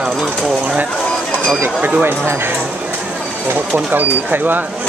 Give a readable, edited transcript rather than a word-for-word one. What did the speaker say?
นี่โกงนะฮะเอาเด็กไปด้วยนะฮะ โอ้โหคนเกาหลีใครว่า